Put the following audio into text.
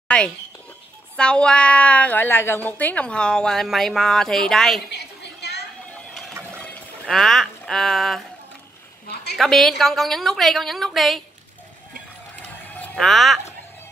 Đây, sau gọi là gần một tiếng đồng hồ mày mò thì đây. Đó, có pin, con nhấn nút đi, con nhấn nút đi. Đó.